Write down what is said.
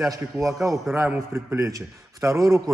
Костяшки кулака упираем ему в предплечье. Второй рукой.